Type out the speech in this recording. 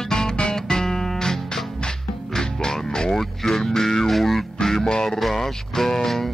Esta noche es mi última rasca.